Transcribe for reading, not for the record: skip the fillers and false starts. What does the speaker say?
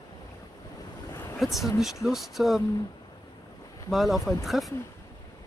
Hättest du nicht Lust, mal auf ein Treffen?